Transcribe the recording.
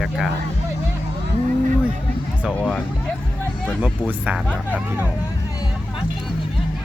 ยากาศ อุ้ยสะออน เหมือนมาปูสาดแล้วครับพี่น้อง